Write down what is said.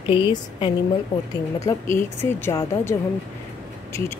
Place, animal और thing, मतलब एक से ज़्यादा जब हम चीज़।